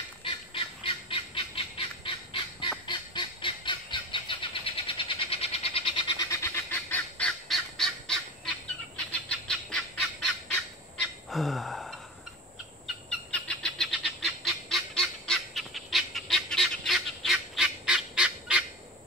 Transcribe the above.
(no speech)